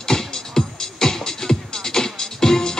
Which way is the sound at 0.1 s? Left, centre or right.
Left.